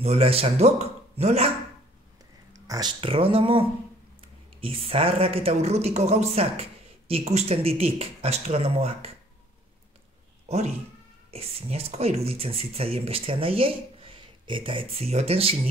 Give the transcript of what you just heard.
Nola esan duk? Nola? Astronomo. Izarrak eta urrutiko gauzak ikusten ditik astronomoak. Hori ezinezkoa iruditzen zitzaien beste anaiei eta ez zioten.